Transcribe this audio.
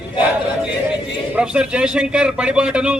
Professor Jayashankar బడిబాటను.